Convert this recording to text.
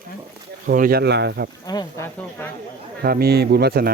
ขออนุญาตลาครับ เออสาธุไป ถ้ามีบุญวาสนา